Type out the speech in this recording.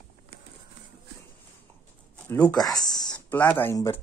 Lucas, plata invertida.